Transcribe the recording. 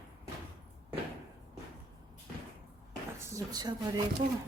박스 좀 치워버리고.